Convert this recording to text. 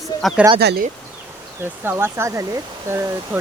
11 झाले, तर 6:15 झाले, तर थोड्या.